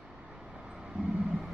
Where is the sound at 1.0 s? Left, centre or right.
Centre.